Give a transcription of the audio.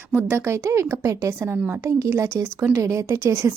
ముద్దకైతే ఇంకా పెట్టేసాను అనమాట. ఇంక ఇలా చేసుకొని రెడీ అయితే చేసేసి.